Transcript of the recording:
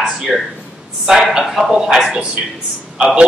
Year cite a couple high school students, a